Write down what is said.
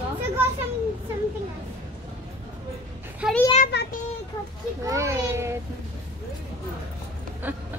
So go something else. Hurry up, Papi. Keep going. Wait.